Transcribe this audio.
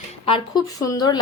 আর খুব সুন্দর।